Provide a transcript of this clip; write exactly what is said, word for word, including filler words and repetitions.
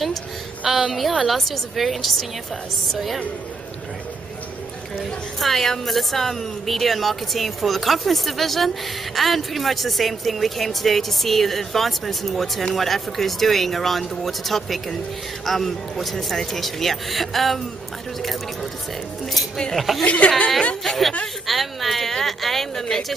Um, yeah, last year was a very interesting year for us. So yeah. Great. Great. Hi, I'm Melissa. I'm media and marketing for the conference division, and pretty much the same thing. We came today to see the advancements in water and what Africa is doing around the water topic and um, water and sanitation. Yeah. Um, I don't think I have any more to say. Hi, I'm Maya. I'm the mentorship.